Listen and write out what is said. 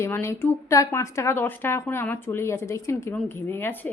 মানে টুকটাক 5 টাকা 10 টাকা করে আমার চলেই যাচ্ছে। দেখছেন কীরকম ঘেমে গেছে।